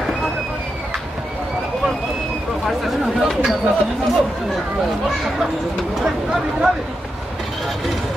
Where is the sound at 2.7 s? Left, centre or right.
Centre.